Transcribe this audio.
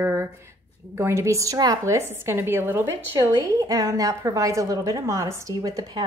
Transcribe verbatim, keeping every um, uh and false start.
You're going to be strapless. It's gonna be a little bit chilly, and that provides a little bit of modesty with the